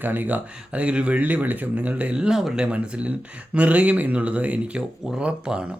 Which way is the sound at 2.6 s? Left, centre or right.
Right.